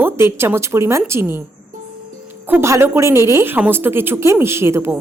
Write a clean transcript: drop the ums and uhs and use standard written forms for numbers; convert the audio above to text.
1.5 চামচ পরিমাণ চিনি। খুব ভালো করে নেড়ে সমস্ত কিছুকে মিশিয়ে দেবো।